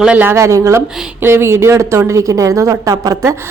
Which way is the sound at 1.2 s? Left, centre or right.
Right.